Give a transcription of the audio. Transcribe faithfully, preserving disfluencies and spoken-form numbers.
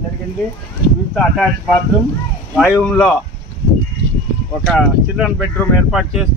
జరిగింది. With attach bathroom, వాయువులో ఒక children bedroom ఏర్పాటు చేస్తూ.